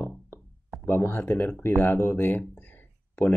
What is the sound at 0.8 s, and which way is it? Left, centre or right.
Speech, left.